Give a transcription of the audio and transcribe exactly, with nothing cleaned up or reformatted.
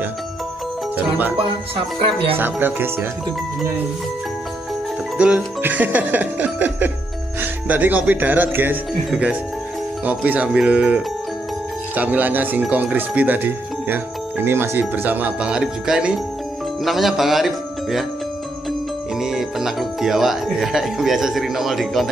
Ya. Jangan lupa, Jangan lupa subscribe ya. Subscribe guys ya. YouTube-nya ini. Betul. Tadi ngopi darat guys, guys. Ngopi sambil camilannya singkong crispy tadi ya. Ini masih bersama Bang Arif juga ini. Namanya Bang Arif ya. Ini penakluk biawak ya, yang biasa sering nongol di konten.